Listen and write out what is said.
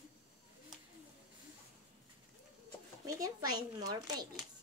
We can find more babies.